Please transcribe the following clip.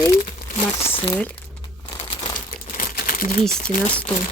Марсель 200 на 100.